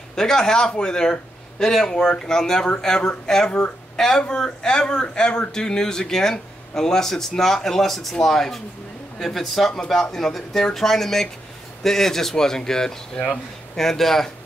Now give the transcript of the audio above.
They got halfway there. It didn't work, and I'll never, ever, ever, ever, ever, ever do news again unless it's live. If it's something about, you know, they were trying to make, it just wasn't good. Yeah. And